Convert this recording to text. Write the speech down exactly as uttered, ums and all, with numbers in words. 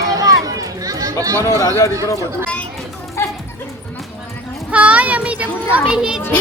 બપ્પાનો રાજા દીકરો બધું. હા, અમે જમવા બેસીએ છીએ.